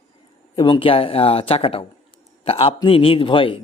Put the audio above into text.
এবং কি চাকাটাও। তা আপনি নির্ভয়ে।